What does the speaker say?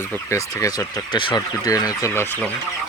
Facebook page থেকে ছোট্ট একটা শর্ট ভিডিও নিয়ে চলে আসলাম।